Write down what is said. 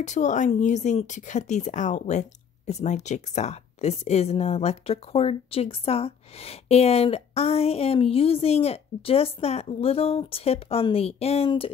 The tool I'm using to cut these out with is my jigsaw. This is an electrocord jigsaw, and I am using just that little tip on the end